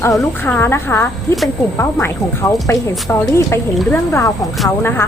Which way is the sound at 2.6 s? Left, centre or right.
Left.